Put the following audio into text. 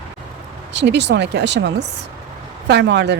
Şimdi bir sonraki aşamamız fermuarları.